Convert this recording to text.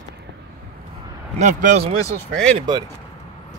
Enough bells and whistles for anybody.